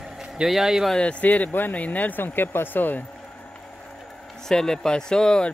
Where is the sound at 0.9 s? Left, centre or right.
Centre.